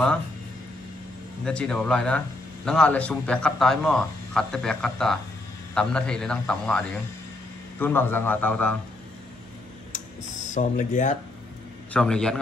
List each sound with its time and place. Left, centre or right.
1.4 s a man's voice: centre
7.8 s a man's voice: centre
10.4 s speech: left
11.9 s a man's voice: centre